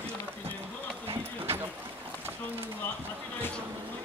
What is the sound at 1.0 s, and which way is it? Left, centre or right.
Clip-clop, right.